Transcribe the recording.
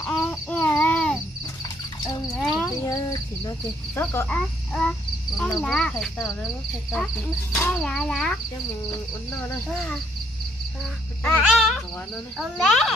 Chỉ nó thì đó có nó thay tao nó thay tao cho mình uống nó này. Nó.